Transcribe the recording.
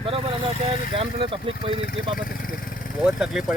બરાબર, અને અત્યારે ગ્રામજનોને તકલીફ પડી રહી છે, એ બાબતે શું કહેશો? બહુ જ તકલીફ પડી.